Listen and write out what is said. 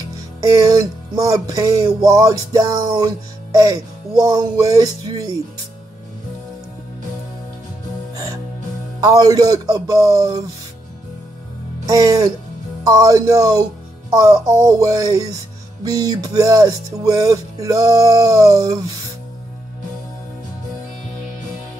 And my pain walks down a one-way street. I look above, and I know I'll always be blessed with love.